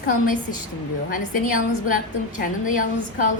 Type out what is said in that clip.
Kalmayı seçtim diyor. Hani seni yalnız bıraktım, kendim de yalnız kaldım.